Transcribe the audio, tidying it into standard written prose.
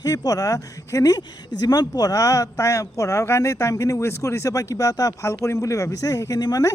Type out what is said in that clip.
সেই পঢ়াখিনি যিমান পঢ়াৰ কাৰণে টাইমখিনি ৱেষ্ট কৰিছে বা কিবা এটা ভাল কৰিম বুলি ভাবিছে, সেইখিনি মানে।